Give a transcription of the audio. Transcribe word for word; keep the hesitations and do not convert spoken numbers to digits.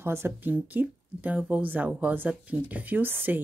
Rosa pink, então, eu vou usar o rosa pink fio seis.